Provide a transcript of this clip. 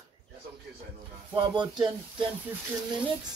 For about 10, 15 minutes.